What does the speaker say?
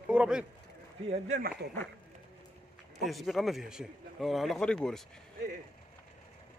و40. فيها الليل محطوط. إيه، السبيقه ما فيها شيء، الأخضر يقولس. إيه.